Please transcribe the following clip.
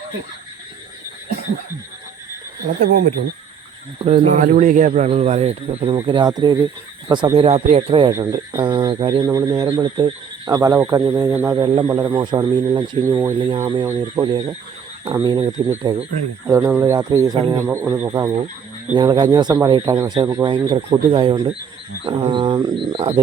വെള്ളത്തിൽ പോകാൻ പറ്റുമോ? ഒരു 4 മണിയൊക്കെ ആയപ്പോഴാണ് നമ്മൾ വലയിട്ടത്. അപ്പോൾ നമുക്ക് രാത്രി ഒരു ഇപ്പോൾ സമയം രാത്രി 8:30 ആയിട്ടുണ്ട്. കാര്യം നമ്മൾ നേരം വെളുത്ത് വല വെക്കാൻ ചെന്ന് കഴിഞ്ഞാൽ ആ വെള്ളം വളരെ മോശമാണ്. മീനെല്ലാം ചീഞ്ഞു പോകും, ഇല്ലെങ്കിൽ ആമയോ നീർക്കോലിയൊക്കെ ആ മീനങ്ങ് തിന്നിട്ടേക്കും. അതുകൊണ്ട് നമ്മൾ രാത്രി ഈ സമയമാകുമ്പോൾ ഒന്ന് പൊക്കാൻ പോകും. ഞങ്ങൾ കഴിഞ്ഞ ദിവസം വലയിട്ടായിരുന്നു, പക്ഷേ നമുക്ക് ഭയങ്കര കൊതുകായതുകൊണ്ട് അത്.